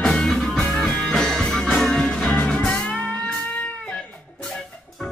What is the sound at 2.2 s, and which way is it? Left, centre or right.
Music, left.